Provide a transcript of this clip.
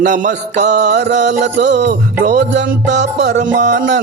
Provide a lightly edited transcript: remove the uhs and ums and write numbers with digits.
నమస్కారాలతో రోజంతా పరమానంద.